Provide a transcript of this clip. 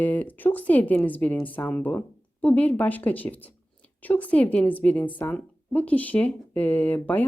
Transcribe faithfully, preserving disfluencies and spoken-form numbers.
Çok sevdiğiniz bir insan bu. Bu bir başka çift. Çok sevdiğiniz bir insan. Bu kişi e, bayan.